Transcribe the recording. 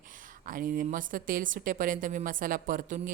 आणि मस्त तेल सुटेपर्यंत मी मसाला परतून.